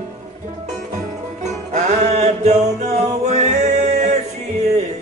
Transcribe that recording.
I don't know where she is.